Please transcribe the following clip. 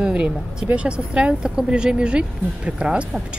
Время. Тебя сейчас устраивает в таком режиме жить? Ну, прекрасно.